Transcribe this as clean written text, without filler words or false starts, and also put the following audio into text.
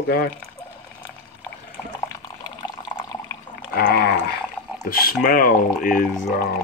God. Ah, the smell is,